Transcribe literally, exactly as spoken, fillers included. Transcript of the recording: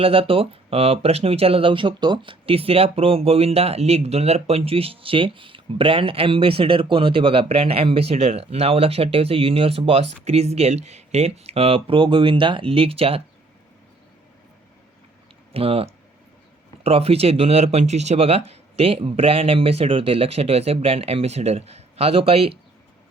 जातो अ, प्रश्न विचारला जाऊ शकतो, तिसऱ्या प्रो गोविंदा लीग दोन हजार पंचवीसचे ब्रँड ॲम्बेसेडर कोण होते? बघा, ब्रँड ॲम्बेसेडर नाव लक्षात ठेवायचं, युनिव्हर्स बॉस क्रिस गेल हे अ, प्रो गोविंदा लीगच्या अ, ट्रॉफीचे दोन हजार पंचवीसचे बघा ते ब्रँड ॲम्बेसेडर होते. लक्षात ठेवायचं आहे, ब्रँड ॲम्बेसेडर. हा जो काही.